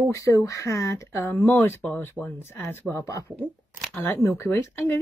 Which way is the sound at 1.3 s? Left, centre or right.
Left.